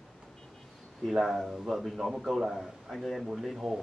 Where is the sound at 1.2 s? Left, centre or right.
Centre.